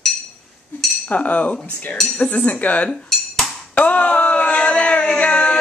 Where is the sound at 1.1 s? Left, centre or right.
Left.